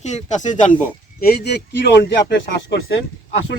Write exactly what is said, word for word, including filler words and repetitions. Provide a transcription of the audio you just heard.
কাছে জানবো, এই যে কিরণ যে আপনি শ্বাস করছেন, আসলে।